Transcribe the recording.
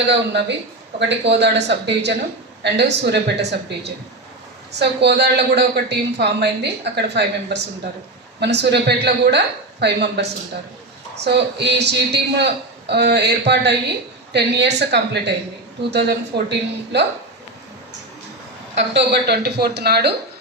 ఉన్నవి ఒకటి Kodad sub division and Suryapet sub division. So కోదాడలో కూడా ఒక టీం ఫామ్ అయింది, అక్కడ 5 మెంబర్స్ ఉంటారు. మన సూర్యాపేటలో కూడా 5 మెంబర్స్ ఉంటారు. సో ఈ she team ఏర్పాటు అయ్యి 10 years complete అయింది. 2014లో అక్టోబర్ 24 నాడు.